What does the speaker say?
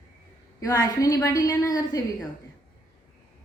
किंवा अश्विनी पाटील या नगरसेविका होत्या.